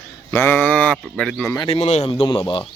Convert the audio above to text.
না না না না, ম্যাটি না, ম্যাটি মনে হয় আমি দম না বা।